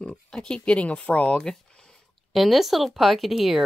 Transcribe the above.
I keep getting a frog. In this little pocket here,